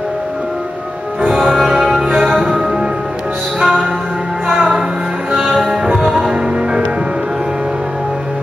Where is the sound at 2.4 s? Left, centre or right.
Right.